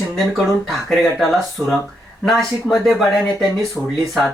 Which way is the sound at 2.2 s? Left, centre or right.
Centre.